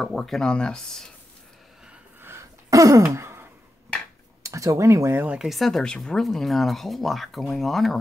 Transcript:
Working on this. So anyway, like I said, there's really not a whole lot going on.